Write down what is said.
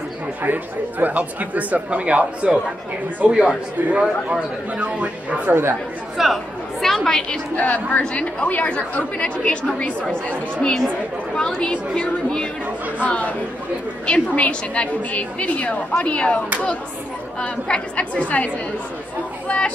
Patronage. It's what helps keep this stuff coming out. So, OERs, what are they? Let's start with that. So, soundbite version, OERs are open educational resources, which means quality, peer-reviewed information. That could be video, audio, books, practice exercises, flash.